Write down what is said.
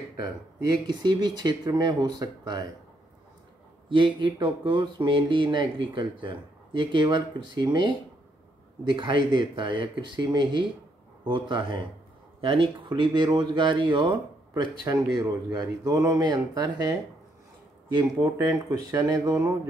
Sector, ये किसी भी क्षेत्र में हो सकता है। ये it occurs mainly in agriculture, ये केवल कृषि में दिखाई देता है या कृषि में ही होता है। यानी खुली बेरोजगारी और प्रच्छन्न बेरोजगारी दोनों में अंतर है। ये इम्पोर्टेंट क्वेश्चन है दोनों।